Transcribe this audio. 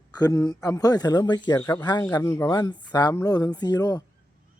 ขึ้นอำเภอเฉลิมพระเกียรติครับห่างกันประมาณ3โลถึง4โล